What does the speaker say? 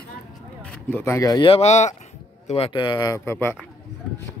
Untuk tangga, ya Pak. Itu ada Bapak.